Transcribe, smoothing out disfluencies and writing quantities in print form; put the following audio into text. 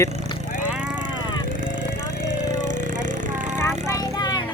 จำไม่ได้.